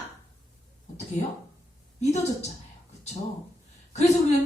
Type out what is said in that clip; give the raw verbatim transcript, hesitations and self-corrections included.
어떻게 해요? 믿어졌잖아요. 그렇죠? 그래서 우리는.